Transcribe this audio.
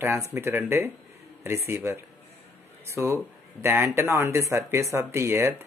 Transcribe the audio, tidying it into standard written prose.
Transmitter and receiver. So the antenna on the surface of the earth.